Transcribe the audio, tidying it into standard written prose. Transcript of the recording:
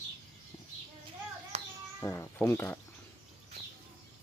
ผมก็